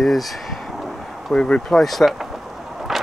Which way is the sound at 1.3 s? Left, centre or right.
Centre.